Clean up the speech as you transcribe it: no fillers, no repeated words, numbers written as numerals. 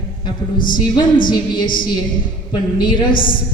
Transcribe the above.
આપણું જીવન જીવીએ છીએ, પણ નીરસ.